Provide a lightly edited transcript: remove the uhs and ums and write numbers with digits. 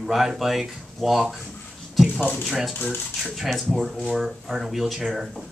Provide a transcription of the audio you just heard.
Ride a bike, walk, take public transport, or are in a wheelchair.